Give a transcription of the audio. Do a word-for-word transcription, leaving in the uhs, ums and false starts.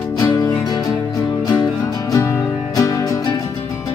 Io ti vengo Natale.